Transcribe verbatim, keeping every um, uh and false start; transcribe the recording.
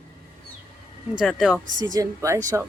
যাতে অক্সিজেন পায় সব।